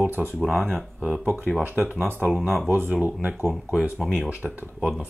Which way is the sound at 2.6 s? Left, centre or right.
Right.